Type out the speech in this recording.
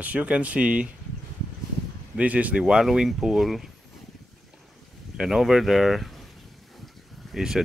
As you can see, this is the wallowing pool, and over there is a